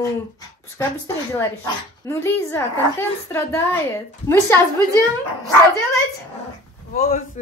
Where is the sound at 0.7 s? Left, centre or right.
Centre.